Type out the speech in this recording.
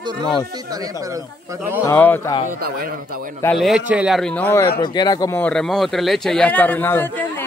No. Sí, está bien, pero No, está. No está bueno, no está bueno. La leche le arruinó, porque era como remojo tres leches y ya está arruinado.